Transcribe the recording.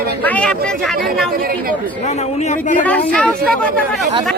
ভাই, আপনি জানেন না উনি কি বলছেন। না না, উনি আপনার সাহসটা বন্ধ করো।